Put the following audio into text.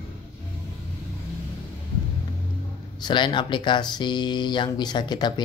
Selain aplikasi yang bisa kita